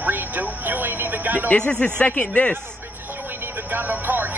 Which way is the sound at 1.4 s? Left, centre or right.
Left.